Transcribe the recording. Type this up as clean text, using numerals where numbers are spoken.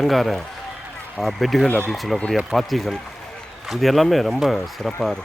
அலங்கார பெட்டுகள் அப்படின்னு சொல்லக்கூடிய பாத்திகள், இது எல்லாமே ரொம்ப சிறப்பாக இருக்கும்.